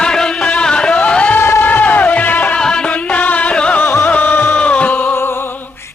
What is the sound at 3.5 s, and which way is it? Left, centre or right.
Music, centre.